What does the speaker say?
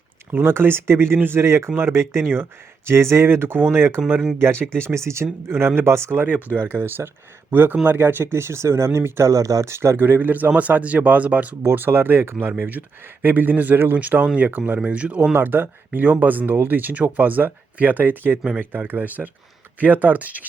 Luna Classic'te bildiğiniz üzere yakımlar bekleniyor. CZ'ye ve Do Kwon'a yakımların gerçekleşmesi için önemli baskılar yapılıyor arkadaşlar. Bu yakımlar gerçekleşirse önemli miktarlarda artışlar görebiliriz ama sadece bazı borsalarda yakımlar mevcut. Ve bildiğiniz üzere Launchdown'un yakımları mevcut. Onlar da milyon bazında olduğu için çok fazla fiyata etki etmemekte arkadaşlar. Fiyat artışı.